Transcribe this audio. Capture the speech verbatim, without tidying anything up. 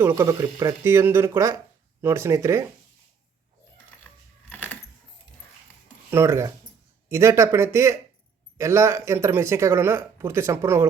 ಉಳ್ಕೋಬೇಕು ರೀ ಪ್ರತಿಯೊಂದೂ ಕೂಡ. ನೋಡಿ ಸ್ನೇಹಿತರೆ, ನೋಡ್ರಿ, ಇದೇ ಟೈಪ್ ಏನೈತಿ ಎಲ್ಲ ಯಂತ್ರ ಮೆಣಸಿನ್ಕಾಯಿಗಳನ್ನು ಪೂರ್ತಿ ಸಂಪೂರ್ಣ.